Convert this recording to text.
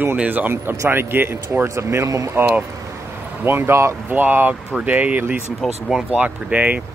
Doing is I'm trying to get in towards a minimum of one vlog per day, at least and post one vlog per day.